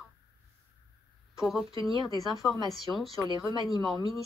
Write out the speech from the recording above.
Pour obtenir des informations sur les remaniements ministériels.